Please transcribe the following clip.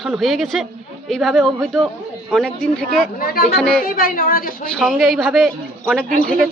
হয়ে গেছে। এইভাবে অবৈধ অনেক দিন থেকে এখানে সঙ্গে এইভাবে অনেক দিন থেকে।